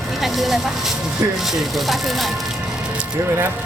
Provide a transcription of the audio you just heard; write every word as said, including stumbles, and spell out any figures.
มีใครซื้ออะไรปะ ซื้อกางเกงตัว ฝากซื้อหน่อย ซื้อไปนะ